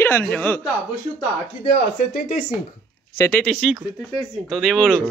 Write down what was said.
Tirando, João. Vou chutar. Aqui deu, ó, 75. 75? 75. Então demorou.